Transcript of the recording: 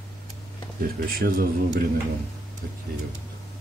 Здесь вообще зазубрины вон такие вот.